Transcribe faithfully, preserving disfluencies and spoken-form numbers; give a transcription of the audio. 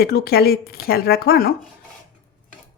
એટલું ખ્યાલ ખ્યાલ રાખવાનો.